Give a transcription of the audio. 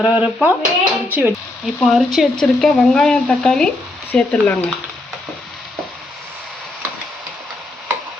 வரப்பாக அரைச்சி இப்போ அரைச்சி வச்சுருக்க வெங்காயம் தக்காளி சேர்த்துடலாங்க.